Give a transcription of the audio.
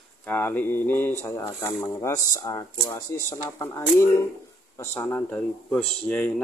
Kali ini saya akan mengetes akurasi senapan angin pesanan dari Bos Yena.